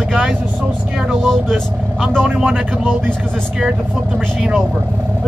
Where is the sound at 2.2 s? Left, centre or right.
Centre.